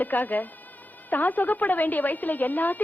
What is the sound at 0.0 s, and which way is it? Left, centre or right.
A woman's voice, left.